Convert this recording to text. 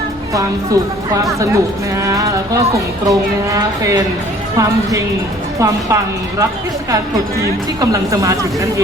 ความสุขความสนุกนะฮะแล้วก็ส่งตรงนะฮะเป็นความเฮงความปังรับเทศกาลตรุษจีนที่กำลังจะมาถึงนั่นเอง